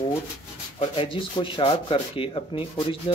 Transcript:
और एजिस को शार्प करके अपनी ओरिजिनल।